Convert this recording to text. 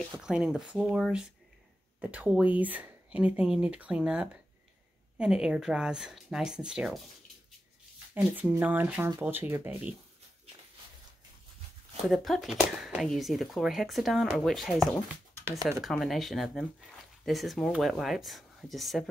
For cleaning the floors, the toys, anything you need to clean up, and it air dries nice and sterile. And it's non-harmful to your baby. For the puppy, I use either chlorhexidine or witch hazel. This has a combination of them. This is more wet wipes. I just separate.